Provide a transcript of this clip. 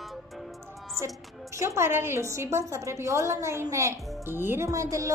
Σε πιο παράλληλο σύμπαν θα πρέπει όλα να είναι ήρεμα εντελώς.